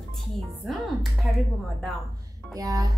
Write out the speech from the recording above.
It is. Karibu madam. Yeah.